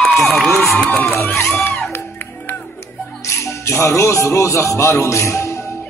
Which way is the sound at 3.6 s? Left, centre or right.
Left.